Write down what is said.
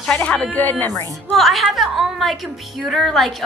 Try to have a good memory. Well, I have it on my computer, like